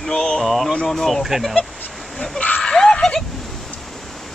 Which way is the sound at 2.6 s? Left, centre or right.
Left.